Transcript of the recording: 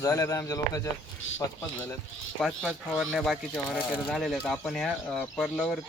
झाल्यात आमच्या लोकांच्या पाच पाच झाल्यात. पाच पाच फवारण्या बाकीच्या व्हरायटीला झालेल्या आहेत. आपण ह्या पर्लावर.